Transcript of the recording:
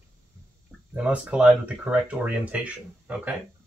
They must collide with the correct orientation, okay?